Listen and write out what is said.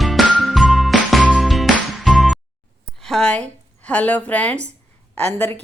Hi hello friends, అందరికీ.